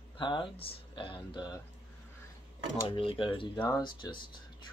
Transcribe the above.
pads, and all I really gotta do now is just